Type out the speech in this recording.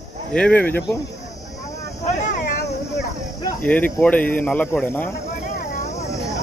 ఏవేవి చెప్పు? ఏది కోడే? ఇది నల్ల కోడేనా?